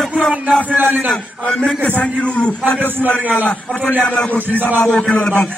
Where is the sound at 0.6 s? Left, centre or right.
Right.